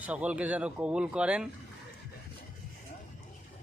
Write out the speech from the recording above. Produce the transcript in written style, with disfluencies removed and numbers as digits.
সকলকে যেন কবুল করেন।